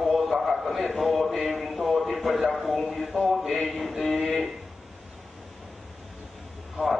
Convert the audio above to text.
สหัสเนโตเทวินโททิปจักขุงวิโสเทยิติ ข้า